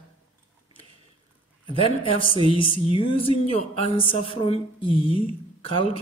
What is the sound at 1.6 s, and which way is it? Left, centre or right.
A man's voice, centre.